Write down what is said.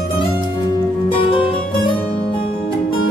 (no speech)